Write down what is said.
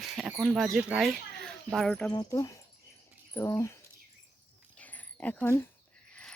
এখন বাজে প্রায় 12টা মতো। তো এখন।